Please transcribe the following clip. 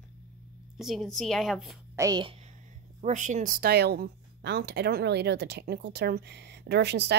As you can see, I have a Russian style mount. I don't really know the technical term, but Russian style.